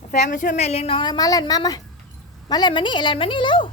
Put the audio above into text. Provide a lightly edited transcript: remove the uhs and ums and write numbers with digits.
แฟนมาช่วยแม่เลี้ยงน้องแล้วมาแล่นมามา มาแล่นมานี่แล่นมานี่เร็ว